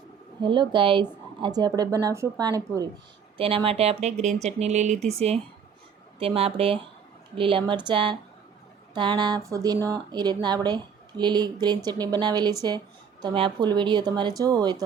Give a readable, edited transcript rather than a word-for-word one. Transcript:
Hello guys, આજે આપણે બનાવશું પાણીપુરી. તેના માટે આપણે ગ્રીન ચટણી લઈ લીધી છે. તેમાં આપણે લીલા મરચાં, ધાણા, ફુદીનો એ રીતના આપણે લીલી ગ્રીન ચટણી બનાવેલી છે. તમે આ ફૂલ વિડીયો તમારે જોવો હોય તો.